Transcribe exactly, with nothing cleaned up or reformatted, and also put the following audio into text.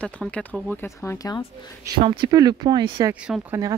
À trente-quatre euros quatre-vingt-quinze. Je fais un petit peu le point ici à Action de Croix-Neyrat.